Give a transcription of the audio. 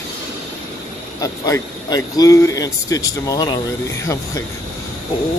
I glued and stitched them on already. I'm like, oh.